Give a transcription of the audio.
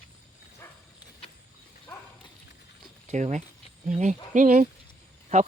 เจอไหมนี่ไง นี่ไง